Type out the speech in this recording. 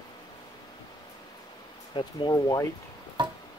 That's more white.